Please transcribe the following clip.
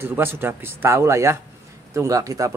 Di rumah sudah bisa tahu lah ya. Itu enggak kita.